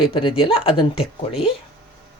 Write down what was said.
Paper ಇದೆಯಲ್ಲ, ಅದನ್ನು ತೆಕ್ಕೊಳ್ಳಿ.